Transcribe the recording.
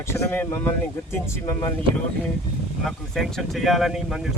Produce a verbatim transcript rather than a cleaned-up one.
తక్షణమే మమ్మల్ని గుర్తించి మమ్మల్ని ఈ రోడ్డుని మాకు శాంక్షన్ చేయాలని మంజూరు.